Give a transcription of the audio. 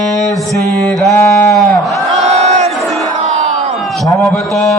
শ্রীরাম। সমবেত।